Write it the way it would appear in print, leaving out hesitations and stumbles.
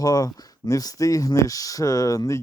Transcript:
Не встигнеш. Не.